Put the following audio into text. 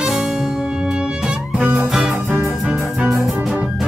(no speech)